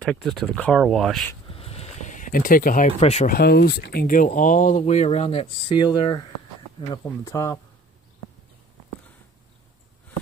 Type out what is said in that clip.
Take this to the car wash and take a high pressure hose and go all the way around that seal there and up on the top.